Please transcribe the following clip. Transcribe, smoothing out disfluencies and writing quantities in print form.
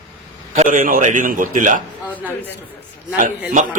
ಏನೋ ಅವ್ರ ಐಡಿ ನಂಗೆ ಗೊತ್ತಿಲ್ಲ. ಅವ್ರು ನನ್ನ ಸ್ಟೂಡೆಂಟ್ಸ್, ನನಗೆ ಹೆಲ್ಪ್. ಮಕ್ಕಳು.